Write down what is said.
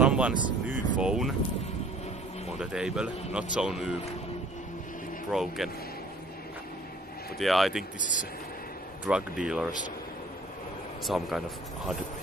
Someone's new phone on the table, not so new, it's broken. But yeah, I think this is drug dealers, some kind of hard.